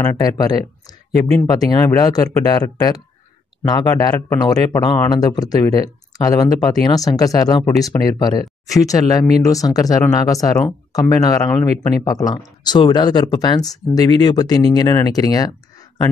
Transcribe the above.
Connect ஆயிருப்பார். எப்படின்னு பார்த்தீங்கன்னா, விடாத கருப்பு டேரக்டர் நாகா டைரக்ட் பண்ண ஒரே படம் ஆனந்தபுரத்து வீடு. அதை வந்து பார்த்தீங்கன்னா சங்கர் சார் தான் ப்ரொடியூஸ் பண்ணியிருப்பார். ஃப்யூச்சரில் மீண்டும் சங்கர் சாரும் நாகா சாரும் கம்பைன் ஆகிறாங்கன்னு வெயிட் பண்ணி பார்க்கலாம். ஸோ விடாத கருப்பு ஃபேன்ஸ், இந்த வீடியோ பற்றி நீங்கள் என்ன நினைக்கிறீங்க?